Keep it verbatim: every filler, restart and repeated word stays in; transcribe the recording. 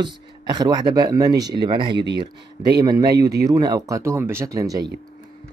آخر واحدة بقى manage اللي معناها يدير، دائما ما يديرون أوقاتهم بشكل جيد.